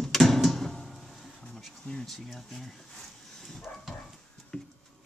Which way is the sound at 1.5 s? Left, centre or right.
Centre.